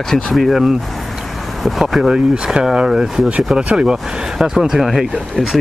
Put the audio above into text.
Seems to be the popular used car dealership, but I tell you what, that's one thing I hate is